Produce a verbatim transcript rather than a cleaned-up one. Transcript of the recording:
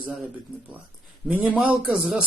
заробітні плати. Мінімалка зросла.